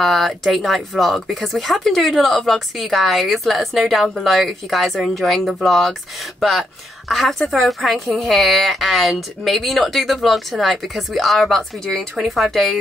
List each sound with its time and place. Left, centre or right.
0.0 s speech: centre
7.1 s speech: centre